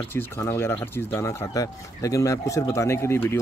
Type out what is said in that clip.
हर चीज़ खाना वगैरह हर चीज़ दाना खाता है, लेकिन मैं आपको सिर्फ बताने के लिए वीडियो।